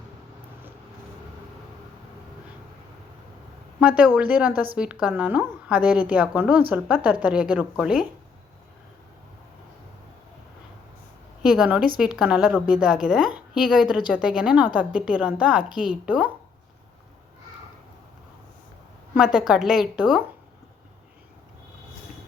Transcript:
ಮತ್ತು ಉಳಿದಿರೋಂಥ ಸ್ವೀಟ್ ಕಾರ್ನನ್ನು ಅದೇ ರೀತಿ ಹಾಕ್ಕೊಂಡು ಒಂದು ಸ್ವಲ್ಪ ತರ್ತರಿಯಾಗಿ ರುಬ್ಕೊಳ್ಳಿ. ಈಗ ನೋಡಿ, ಸ್ವೀಟ್ ಕಾರ್ನೆಲ್ಲ ರುಬ್ಬಿದ್ದಾಗಿದೆ. ಈಗ ಇದ್ರ ಜೊತೆಗೇ ನಾವು ತೆಗ್ದಿಟ್ಟಿರೋಂಥ ಅಕ್ಕಿ ಹಿಟ್ಟು ಮತ್ತು ಕಡಲೆ ಹಿಟ್ಟು.